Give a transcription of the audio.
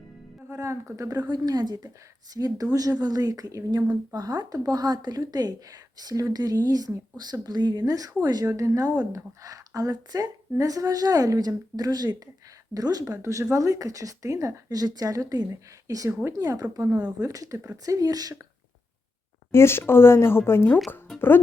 Доброго ранку, доброго дня, діти. Світ дуже великий і в ньому багато-багато людей. Всі люди різні, особливі, не схожі один на одного. Але це не заважає людям дружити. Дружба дуже велика частина життя людини. І сьогодні я пропоную вивчити про це віршик. Вірш Олени Гопанюк про